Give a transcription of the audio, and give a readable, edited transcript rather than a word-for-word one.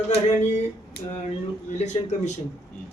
आणि election commission.